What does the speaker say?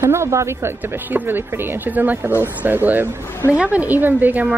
I'm not a Barbie collector, but she's really pretty and she's in like a little snow globe. And they have an even bigger.